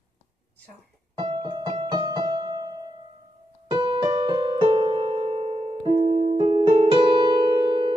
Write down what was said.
Zo.